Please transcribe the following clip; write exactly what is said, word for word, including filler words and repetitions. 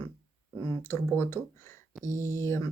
м, турботу. І